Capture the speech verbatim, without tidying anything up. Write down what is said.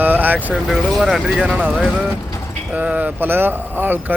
ആക്സിഡൻറ്റുകൾ വരാണ്ടിരിക്കാനാണ്. അതായത് ആ, പല ആൾക്കാർ.